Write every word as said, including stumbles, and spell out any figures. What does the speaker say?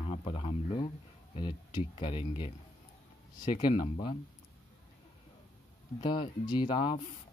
यहाँ पर हम लोग टिक करेंगे। Second number, the giraffe.